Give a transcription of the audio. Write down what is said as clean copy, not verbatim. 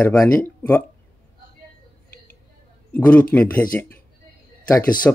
मेहरबानी ग्रुप में भेजें ताकि सब।